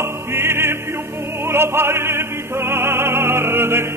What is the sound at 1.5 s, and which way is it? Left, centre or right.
Music, right.